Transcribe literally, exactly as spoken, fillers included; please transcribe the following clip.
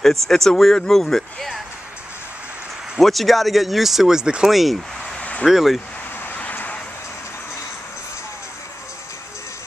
It's, it's a weird movement. Yeah. What you gotta get used to is the clean, really.